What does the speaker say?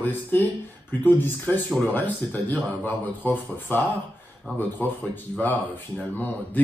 Rester plutôt discret sur le reste, c'est-à-dire avoir votre offre phare, hein, votre offre qui va finalement